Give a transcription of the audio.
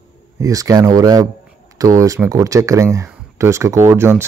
ये स्कैन हो रहा है, तो इसमें कोड चेक करेंगे। तो इसका कोड जो।